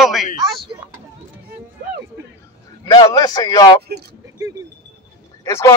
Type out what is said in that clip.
Now listen, y'all. It's going